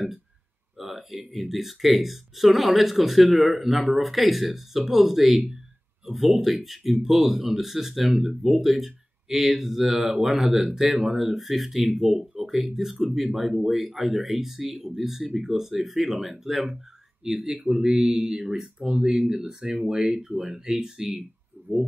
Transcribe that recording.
In this case. So now let's consider a number of cases. Suppose the voltage imposed on the system, the voltage is 110, 115 volt. Okay, this could be, by the way, either AC or DC, because the filament lamp is equally responding in the same way to an AC voltage.